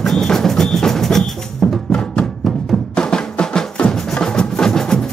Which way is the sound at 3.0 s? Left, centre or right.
Centre.